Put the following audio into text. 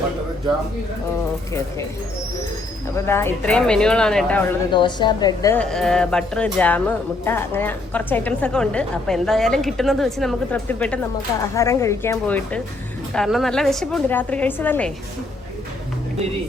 Okay. അപ്പോൾ ഇതാ ഇത്രയും മെനുകളാണ് കേട്ടോ ഉള്ളത്. ദോശ, bread, butter, jam, മുട്ട, അങ്ങനെ കുറച്ച് ഐറ്റംസ് ഒക്കെ ഉണ്ട്. അപ്പോൾ എന്തായാലും കിട്ടുന്നത് വെച്ച് നമുക്ക് തൃപ്തിപ്പെട്ട് നമുക്ക് ആഹാരം കഴിക്കാൻ പോയിട്ട്, കാരണം നല്ല വിശപ്പുണ്ട്, രാത്രി കഴിച്ചതല്ലേ.